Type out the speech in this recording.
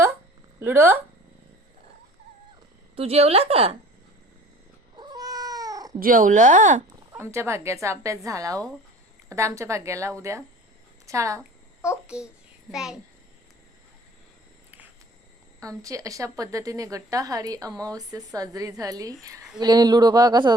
Ludo, तू जेवला का? जेवला. आमच्या भाग्याचा अभ्यास झाला हो. आता आमच्या भाग्याला उद्या शाळा. Okay, bye. आमची अशा पद्धतीने गट्टाहारी अमावस्या साजरी झाली. लुडो बघा कसं.